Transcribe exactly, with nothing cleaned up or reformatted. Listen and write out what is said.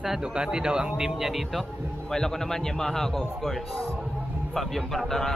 Ducati daw ang team niya dito. While ako naman, Yamaha ako, of course. Fabio Quartararo.